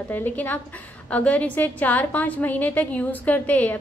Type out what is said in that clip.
है। लेकिन आप अगर इसे 4-5 महीने तक यूज़ करते हैं।